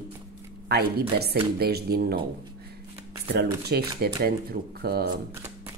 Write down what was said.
ai liber să iubești din nou. Strălucește pentru că